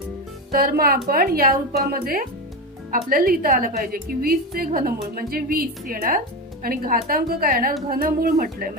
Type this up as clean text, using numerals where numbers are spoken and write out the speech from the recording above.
तर मग आपण या रूपामध्ये आपल्याला लिहिता आलं पाहिजे की 20 चे घनमूळ म्हणजे 20 येणार आणि घातांक काय येणार, घनमूळ म्हटलंय.